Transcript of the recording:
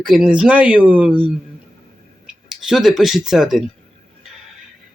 Не знаю. Всюди пишеться один.